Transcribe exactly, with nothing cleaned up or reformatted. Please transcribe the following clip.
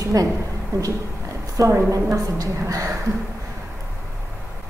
She meant, and she, Florrie meant nothing to her.